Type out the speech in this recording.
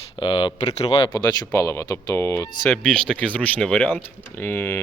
Прикриває подачу палива. Тобто це більш такий зручний варіант.